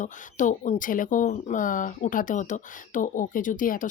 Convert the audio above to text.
তো ছেলেকেও উঠাতে হতো। তো ওকে যদি এত।